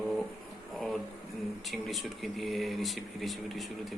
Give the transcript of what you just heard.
চিংড়ি শুটকি দিয়ে রেসিপিটি শুরু।